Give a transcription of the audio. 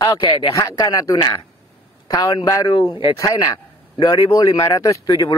Oke, di Hakka Natuna. Tahun baru China 2574.